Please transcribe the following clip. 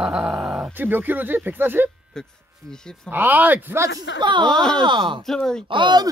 지금 몇 킬로지? 140? 123. 아, 구라치지 마. 아, 진짜라니까. 아,